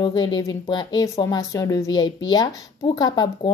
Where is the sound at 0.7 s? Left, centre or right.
Centre.